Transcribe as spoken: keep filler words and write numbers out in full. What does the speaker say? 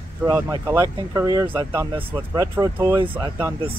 Throughout my collecting careers, I've done this with retro toys. I've done this